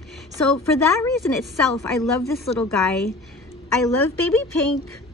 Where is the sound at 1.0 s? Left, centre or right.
Centre.